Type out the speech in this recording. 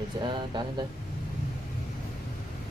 Mình sẽ cá lên đây.